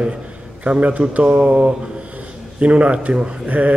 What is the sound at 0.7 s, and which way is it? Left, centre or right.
A man's voice, right.